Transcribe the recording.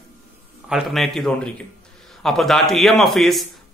Alternate ചെയ്തുകൊണ്ടിരിക്കും. അപ്പൊ that EMF is